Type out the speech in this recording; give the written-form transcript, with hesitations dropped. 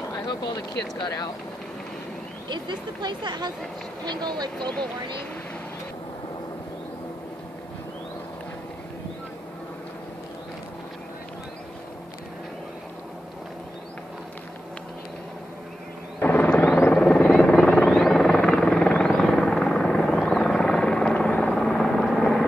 I hope all the kids got out. Is this the place that has the Tangle like global warning?